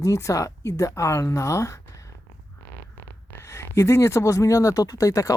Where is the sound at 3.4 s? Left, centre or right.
Left.